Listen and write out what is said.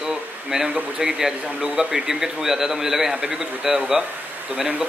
तो मैंने उनको पूछा कि क्या जैसे हम लोगों का पेटीएम के थ्रू जाता है, तो मुझे लगा यहाँ पे भी कुछ होता होगा, तो मैंने उनको।